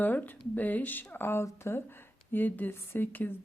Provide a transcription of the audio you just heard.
4, 5, 6, 7, 8,